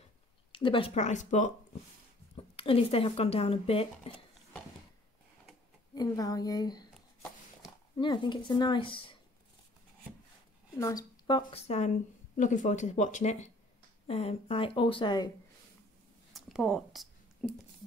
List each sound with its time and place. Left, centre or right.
0.5 s speech: centre
5.9 s a woman's voice: centre
8.0 s a woman's voice: centre
10.8 s a woman's voice: centre
16.3 s a sound: centre